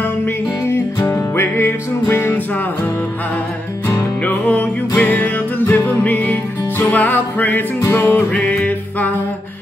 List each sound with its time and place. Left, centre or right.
0.7 s music: left
4.2 s music: centre